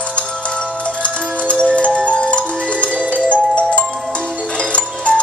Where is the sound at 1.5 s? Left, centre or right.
Left.